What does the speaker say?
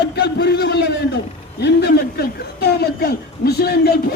மக்கள் புரிந்து கொள்ள வேண்டும். இந்து மக்கள், கிறிஸ்தவ மக்கள், முஸ்லிம்கள்.